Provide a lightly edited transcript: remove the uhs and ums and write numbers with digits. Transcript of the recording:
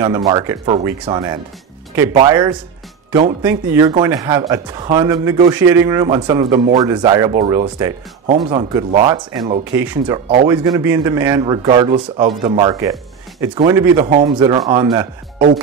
On the market for weeks on end. Okay, buyers, don't think that you're going to have a ton of negotiating room on some of the more desirable real estate. Homes on good lots and locations are always going to be in demand regardless of the market. It's going to be the homes that are on the